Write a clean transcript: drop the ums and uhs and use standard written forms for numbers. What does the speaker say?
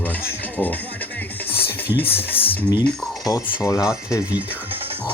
O. Swiss Milk Chocolate with.